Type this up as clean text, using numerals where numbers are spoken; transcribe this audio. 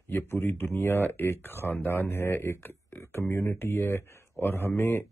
ये पूरी दुनिया एक ख़ानदान है, एक कम्युनिटी है और हमें।